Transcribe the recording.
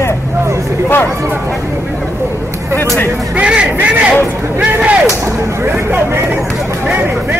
First. 15. Manny! Manny! Manny! Let it go, Manny! Manny!